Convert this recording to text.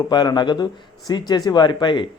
రూపాయల నగదు సీజ్ చేసి వారిపై